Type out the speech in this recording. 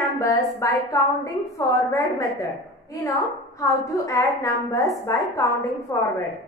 Numbers by counting forward method. We know how to add numbers by counting forward.